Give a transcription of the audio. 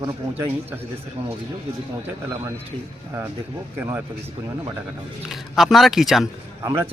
এখনও পৌঁছায়নি চাষিদের সেরকম অভিযোগ। যদি পৌঁছায় তাহলে আমরা নিশ্চয়ই দেখব কেন এত বেশি পরিমাণে বাটা কাটা হচ্ছে। আপনারা কি চান? আমরা।